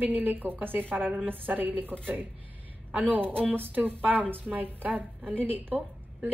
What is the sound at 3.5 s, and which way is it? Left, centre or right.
A woman's voice, right.